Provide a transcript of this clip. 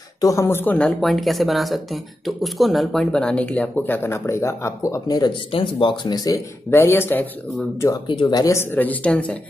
तो हम उसको नल पॉइंट कैसे बना सकते हैं? तो उसको नल पॉइंट बनाने के लिए आपको क्या करना पड़ेगा, आपको अपने रेजिस्टेंस बॉक्स में से वेरियस टाइप्स जो आपकी जो वेरियस रेजिस्टेंस हैं।